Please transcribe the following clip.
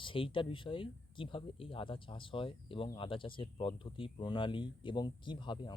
সেইটার বিষয়েই কীভাবে এই আদা চাষ হয় এবং আদা চাষের পদ্ধতি, প্রণালী এবং কীভাবে।